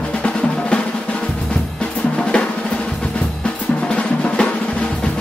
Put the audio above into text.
(no speech)